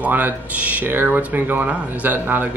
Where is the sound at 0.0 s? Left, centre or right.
Centre.